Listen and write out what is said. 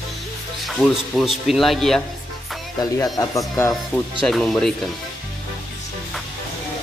10 spin lagi ya. Kita lihat apakah Fuchai memberikan.